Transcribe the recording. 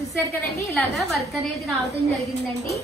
చూసారు కదండి, ఇలాగా వర్క్ అనేది రావడం జరిగిందండి.